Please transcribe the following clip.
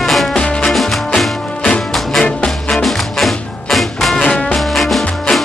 (no speech)